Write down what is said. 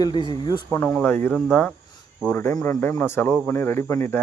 BLDC use பண்ணவங்களா இருந்தால் ஒரு time ரெண்டு டைம் நான் செலவு பண்ணி ரெடி பண்ணிட்டேன்.